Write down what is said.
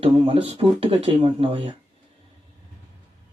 మనస్ఫూర్తిగా చేయమంటున్నావయ్యా.